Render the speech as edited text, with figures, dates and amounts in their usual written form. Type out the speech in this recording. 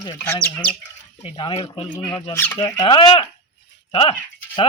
ডানে খোল, এই ডানের খোলগুলো সব জল দিতে হয়। হ্যাঁ। হ্যাঁ।